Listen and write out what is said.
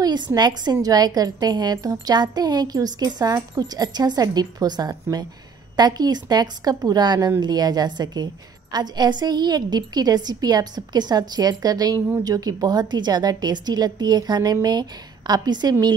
कोई snacks enjoy करते हैं तो हम चाहते हैं कि उसके साथ कुछ अच्छा सा डिप हो साथ में, ताकि स्नैक्स का पूरा आनंद लिया जा सके। आज ऐसे ही एक डिप की रेसिपी आप सबके साथ शेयर कर रही हूँ जो कि बहुत ही ज़्यादा टेस्टी लगती है खाने में। आप इसे मील